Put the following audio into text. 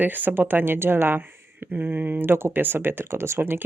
Sobota, niedziela dokupię sobie tylko dosłownie.